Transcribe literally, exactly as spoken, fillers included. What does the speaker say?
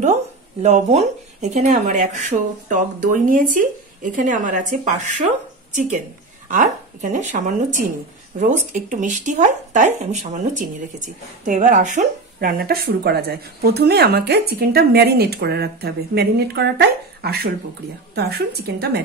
লবণ, এখানে আমার একশো টক দই নিয়েছি, এখানে আমার আছে পাঁচশো চিকেন, আর এখানে সামান্য চিনি। রোস্ট একটু মিষ্টি হয় তাই আমি সামান্য চিনি রেখেছি। তো এবার আসুন রান্নাটা শুরু করা যায়। প্রথমে আমাকে চিকেনটা ম্যারিনেট করে রাখতে হবে, ম্যারিনেট করাটাই আসল প্রক্রিয়া। তো আসুন চিকেনটা।